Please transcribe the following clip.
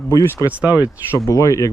Боюсь представити, що було, як.